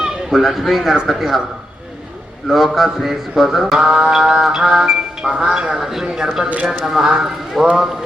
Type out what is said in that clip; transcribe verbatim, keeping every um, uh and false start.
ఇప్పుడు లక్ష్మీ గణపతి హవనం లోక శ్రేయస్సు కోసం. మహాలక్ష్మీ గణపతి నమః. ఓం.